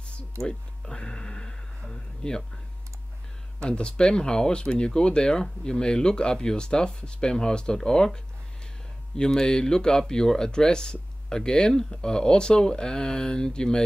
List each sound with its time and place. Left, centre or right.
0.4 s speech: centre
3.7 s speech: centre